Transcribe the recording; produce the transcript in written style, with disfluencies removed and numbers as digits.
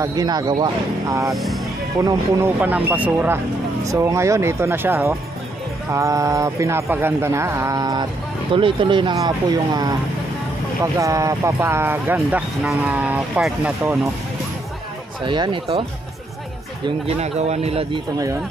Ginagawa at punong-puno pa ng basura. So ngayon ito na siya, oh. Pinapaganda na at tuloy-tuloy na nga po yung pagpapaganda ng part na to, no. So ayan, ito yung ginagawa nila dito ngayon.